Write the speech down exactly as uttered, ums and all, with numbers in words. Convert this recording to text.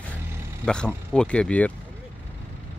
ضخم وكبير.